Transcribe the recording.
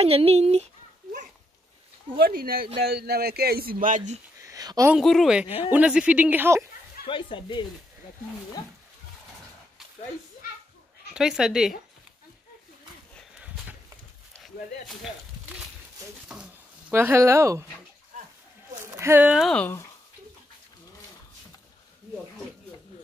Nini? Huoni nawekea hizi maji. Oh, nguruwe. Unazifeeding how? Twice a day, lakini yeah. Twice. Twice a day. You are there to help. Well, hello. Hello. Hiyo hiyo hiyo hiyo.